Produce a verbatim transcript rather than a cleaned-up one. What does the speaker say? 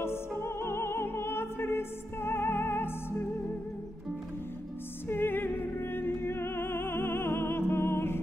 Ma tristesse, s'il revient un